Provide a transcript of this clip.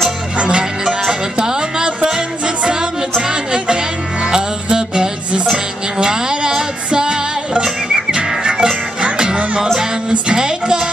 I'm hanging out with all my friends, it's summertime again. All the birds are singing right outside. Come on down, let's take a